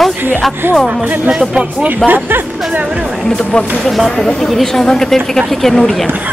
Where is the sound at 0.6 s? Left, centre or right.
Right.